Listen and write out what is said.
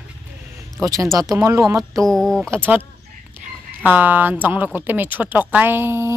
Cô chuyện giờ tôi muốn luôn mất tu có chót à giống là cô tên mình chốt cho cái.